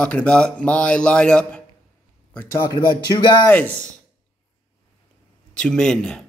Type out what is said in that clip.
Talking about my lineup. We're talking about two guys. Two men.